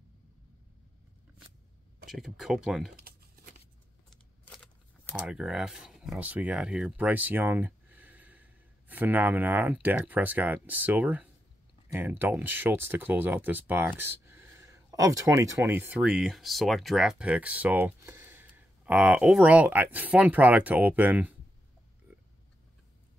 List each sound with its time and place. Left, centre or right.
2.0 s speech: centre
4.5 s speech: centre